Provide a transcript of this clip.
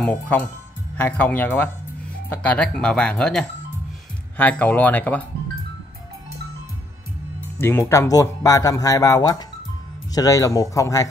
1020 nha các bác. Tất cả rắc màu vàng hết nha. Hai cầu loa này các bác. Điện 100V, 323W. Series là 1020.